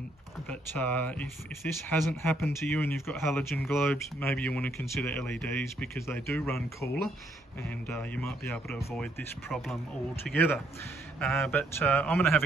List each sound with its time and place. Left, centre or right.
0.5 s speech: centre